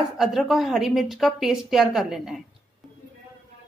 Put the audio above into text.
अदरक और हरी मिर्च का पेस्ट तैयार कर लेना है।